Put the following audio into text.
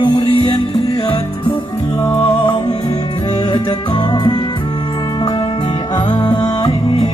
รงเรียนเพื่อทดลอง เธอจะต้อง ไม่อาย